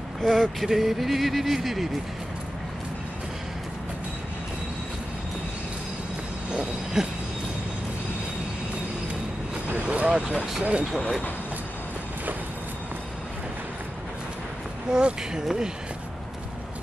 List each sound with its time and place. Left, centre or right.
0.2 s speech: centre
6.5 s a sound: centre
9.8 s speech: right
14.9 s speech: right